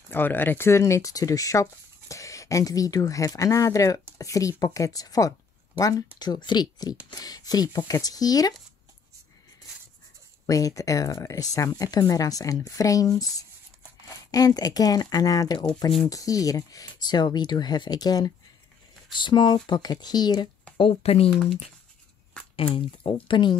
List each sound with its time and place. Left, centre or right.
0.1 s speech: left
10.4 s speech: left
16.9 s speech: left
19.1 s speech: left
22.3 s a sound: centre
22.8 s speech: left